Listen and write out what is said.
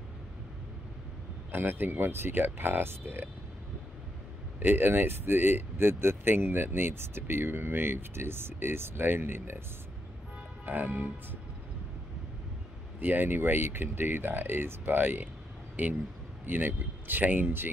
And I think once you get past it, and it's the thing that needs to be removed is loneliness. And the only way you can do that is by changing.